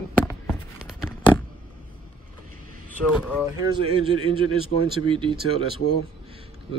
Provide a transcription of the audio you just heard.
So here's the engine. Engine is going to be detailed as well.